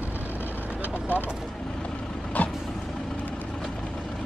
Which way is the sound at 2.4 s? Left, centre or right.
Left.